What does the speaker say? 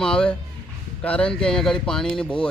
આવે, કારણ કે અહીંયા આગળ પાણીની બહુ.